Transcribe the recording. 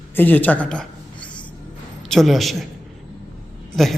এই যে চাকাটা চলে আসে, দেখেন।